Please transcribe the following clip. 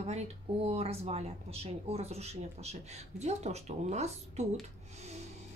Говорит о развале отношений, о разрушении отношений. Но дело в том, что у нас тут